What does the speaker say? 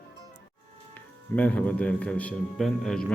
Merhaba değerli kardeşlerim, ben Ercüment.